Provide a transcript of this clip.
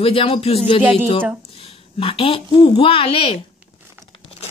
Vediamo più sbiadito. Sbiadito. Ma è uguale!